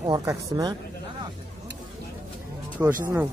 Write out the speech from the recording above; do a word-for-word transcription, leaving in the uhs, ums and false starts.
Orqa qismi ko'rishingiz mumkin.